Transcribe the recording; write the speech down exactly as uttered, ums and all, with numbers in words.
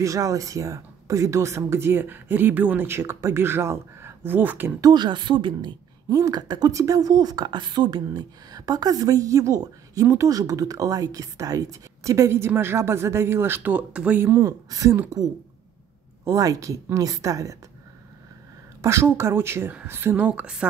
Бежалась я по видосам, где ребеночек побежал. Вовкин тоже особенный. Нинка, так у тебя Вовка особенный. Показывай его, ему тоже будут лайки ставить. Тебя, видимо, жаба задавила, что твоему сынку лайки не ставят. Пошел, короче, сынок сам.